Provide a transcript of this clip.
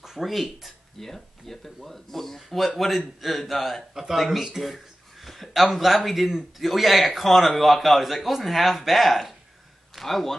Great. Yeah, yep, it was. What did I thought it was good. I'm glad we didn't. Oh yeah, Connor. We walk out. He's like, it wasn't half bad. I won.